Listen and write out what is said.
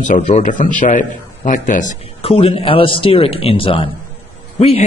So I'll draw a different shape like this, called an allosteric enzyme. We